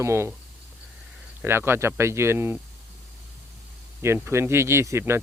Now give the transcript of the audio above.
โมง แล้วก็จะไปยืนพื้นที่ 20 นา